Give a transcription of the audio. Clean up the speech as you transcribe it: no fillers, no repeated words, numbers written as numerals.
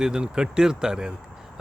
ಇದನ್ನು ಕಟ್ಟಿರ್ತಾರೆ ಅದಕ್ಕೆ.